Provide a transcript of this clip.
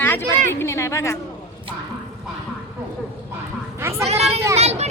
अजिबात दिखणे नाही बघा.